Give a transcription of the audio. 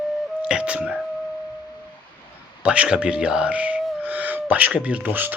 Etme. Başka bir yar, başka bir dosta.